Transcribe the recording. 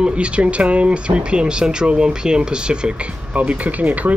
Eastern Time, 3 p.m. Central, 1 p.m. Pacific. I'll be cooking a Caribbean.